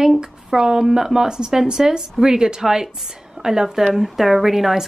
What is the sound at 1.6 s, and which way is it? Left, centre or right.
A woman's voice, right.